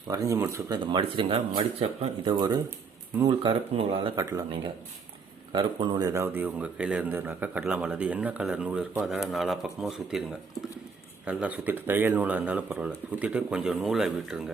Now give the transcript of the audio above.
வரைஞ்சி முடிச்சப்பறம் இதை மடிச்சிடுங்க. மடித்தப்பறம் இதை ஒரு நூல், கருப்பு நூலால் கட்டலாம். நீங்கள் கருப்பு நூல் ஏதாவது உங்கள் கையில் இருந்ததுனாக்கா கட்டலாம். அல்லது என்ன கலர் நூல் இருக்கோ அதால் நாலா பக்கமும் சுற்றிடுங்க. நல்லா சுற்றிட்டு, தையல் நூலாக இருந்தாலும் பரவாயில்ல, சுற்றிட்டு கொஞ்சம் நூலை விட்டுருங்க.